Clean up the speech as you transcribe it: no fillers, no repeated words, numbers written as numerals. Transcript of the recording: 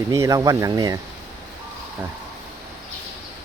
มีรางวัลหยังแหน่